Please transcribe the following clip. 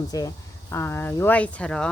이제 요 아이처럼.